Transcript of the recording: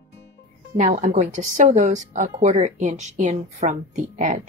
Now I'm going to sew those a 1/4 inch in from the edge.